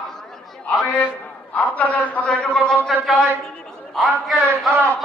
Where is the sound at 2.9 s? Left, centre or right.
Centre.